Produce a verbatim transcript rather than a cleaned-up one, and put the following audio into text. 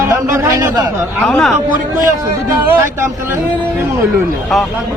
আমরা খাই না স্যার, আমরা তো পরীক্ষায় আছে, যদি খাইতাম তাহলে কেমন হইলো না। হ্যাঁ।